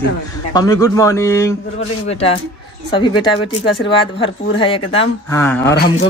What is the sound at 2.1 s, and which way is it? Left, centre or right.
Speech, centre.